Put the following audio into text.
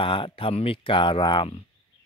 หธรรมิการาม